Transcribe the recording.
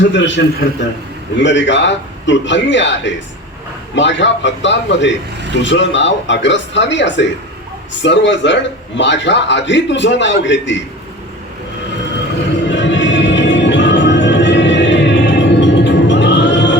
दर्शन घडतं. पुंडलिका, तू धन्य आहेस. माझ्या भक्तांमध्ये तुझं नाव अग्रस्थानी असेल. सर्वजण माझ्या आधी तुझं नाव घेतील.